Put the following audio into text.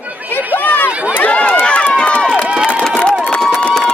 Keep going!